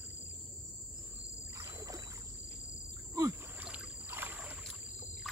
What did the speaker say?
Ui.